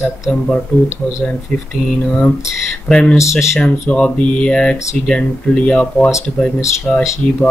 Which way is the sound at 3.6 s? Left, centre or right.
Centre.